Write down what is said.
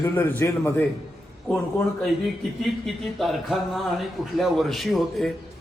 Cellular जेलमध्ये कोण कोण कैदी किती किती तारखांना आणि कुठल्या वर्षी होते.